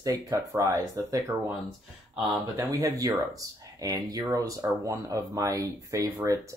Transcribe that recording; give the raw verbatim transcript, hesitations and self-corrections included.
Steak cut fries, the thicker ones. Um, but then we have gyros, and gyros are one of my favorite.